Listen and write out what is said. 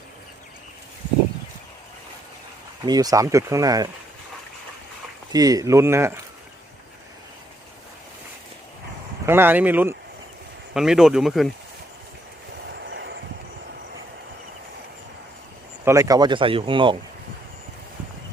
มีอยู่3จุดข้างหน้า ที่ลุ้นนะฮะ ข้างหน้านี่ไม่ลุ้น มันมีโดดอยู่เมื่อคืน ตอนแรกกะว่าจะใส่อยู่ข้างนอก